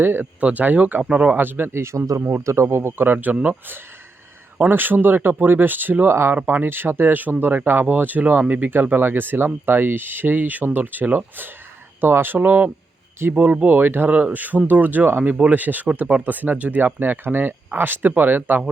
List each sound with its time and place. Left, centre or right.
0.0 s speech: right
1.4 s speech: right
4.7 s speech: right